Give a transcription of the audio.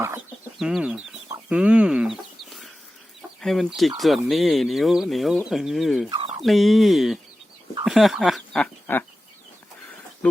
ให้มันจิกส่วนนี้นิ้ว นิ้วเออนี่